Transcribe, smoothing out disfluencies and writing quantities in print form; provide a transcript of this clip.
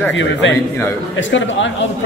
Exactly. Event. I mean, you know, it's got to be. I would.